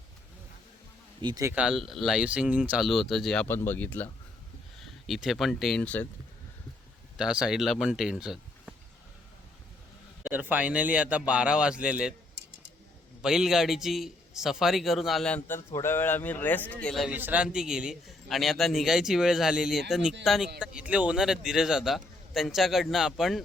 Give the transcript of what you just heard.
इथे काल live singing चालू होतं, जे आपण बघितलं. इथे पण टेंट्स आहेत, त्या साईडला पण टेंट्स आहेत. तर फायनली आता 12 वाजलेले आहेत. बैलगाडीची सफारी करून आल्यानंतर थोडा वेळ आम्ही रेस्ट केला, विश्रांती केली आणि आता निघायची वेळ झालेली आहे. तर निघता निघता इथले ओनर आहेत धीरज दादा, त्यांच्याकडनं आपण.